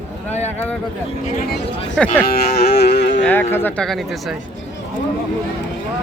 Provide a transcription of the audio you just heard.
1000 টাকা নিতে চাই।